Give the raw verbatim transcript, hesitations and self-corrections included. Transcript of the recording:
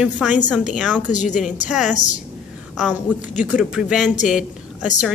Find something out because you didn't test, um, you could have prevented a certain.